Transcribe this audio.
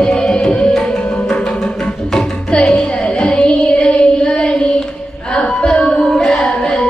கைதல நீரை கனி அப்ப.